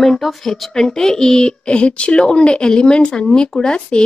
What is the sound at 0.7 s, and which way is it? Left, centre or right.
A woman's voice, centre.